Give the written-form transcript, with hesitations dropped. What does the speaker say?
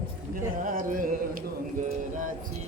गार डोंगराची.